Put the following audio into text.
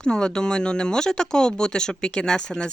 Думаю, ну не може такого бути, щоб пікінеса не